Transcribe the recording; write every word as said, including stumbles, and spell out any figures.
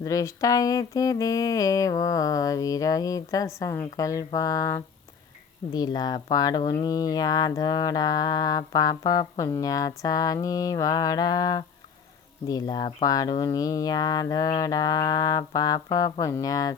दृष्टा येथे देव विरहित संकल्पा. दिला पाडूनिया धडा पाप पुण्याचा निवाडा. दिला पाडूनिया धडा पाप पुण्याचा.